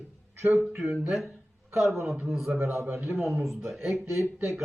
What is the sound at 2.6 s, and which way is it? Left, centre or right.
Speech, right.